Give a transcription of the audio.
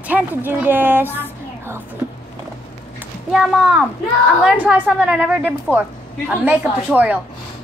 Attempt to do this. Hopefully. Yeah, Mom. No. I'm going to try something I never did before. A makeup tutorial.